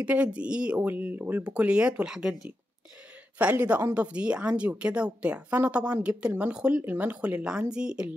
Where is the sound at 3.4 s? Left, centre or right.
Centre.